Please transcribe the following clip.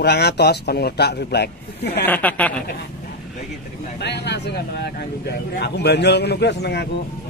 Kurang atos kon ngletak triplek. Saya langsung kan kanggo gawe. Aku banyol ngono kuwi seneng aku.